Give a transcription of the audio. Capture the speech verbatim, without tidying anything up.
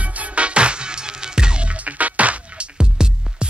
(no speech)